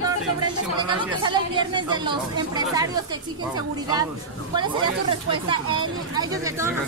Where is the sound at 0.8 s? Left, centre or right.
Centre.